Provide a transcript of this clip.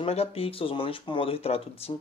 Megapixels, uma lente para o modo retrato de